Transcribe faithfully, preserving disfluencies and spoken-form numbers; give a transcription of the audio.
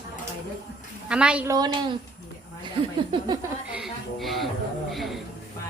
เอามาอีกโลหนึ่ง บ่ว่าแล้ว